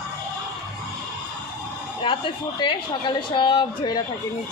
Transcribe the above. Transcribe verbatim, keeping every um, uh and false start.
রাতে ফুটে, সকালে সব ঝইরা থাকে নিচে।